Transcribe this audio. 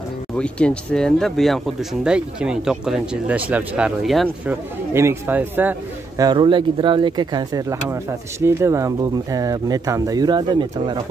Bu ikkinchisi endi, bu ham xuddi shunday 2009-yilda ishlab chiqarilgan. Shu MX pozitsiya, rullar gidravlika, konsertlar hamma narsasi ishlaydi va bu metanda yuradi. Metanlar.